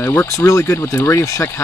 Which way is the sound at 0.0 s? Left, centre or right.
Left.